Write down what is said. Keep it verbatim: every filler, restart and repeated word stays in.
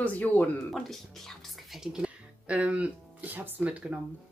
Illusionen. Und ich glaube, das gefällt den Kindern. Ähm, ich habe es mitgenommen.